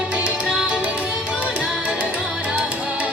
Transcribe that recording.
প্রাণ চেতনার।